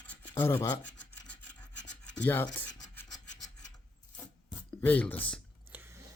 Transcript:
Araba, yat ve yıldız.